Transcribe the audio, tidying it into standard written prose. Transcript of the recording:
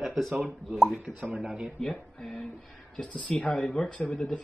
Episode. We'll link it somewhere down here. Yeah, and just to see how it works with the